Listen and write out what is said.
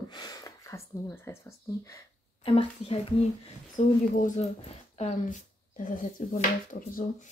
Fast nie, was heißt fast nie? Er macht sich halt nie so in die Hose, dass das jetzt überläuft oder so.